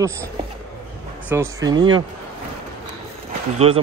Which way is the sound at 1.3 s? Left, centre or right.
Centre.